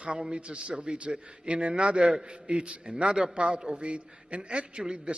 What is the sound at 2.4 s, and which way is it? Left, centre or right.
A man's voice, right.